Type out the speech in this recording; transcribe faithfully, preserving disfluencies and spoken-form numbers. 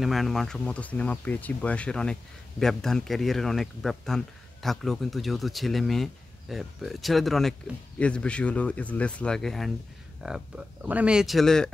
And মানসম্মত cinema পেয়েছি। বয়সের অনেক ব্যবধান, ক্যারিয়ারের অনেক ব্যবধান থাকলেও কিন্তু যেহেতু ছেলে মেয়ে, ছেলেদের অনেক এজ বেশি হলেও এজ লেস লাগে, অ্যান্ড মানে মেয়ে ছেলে।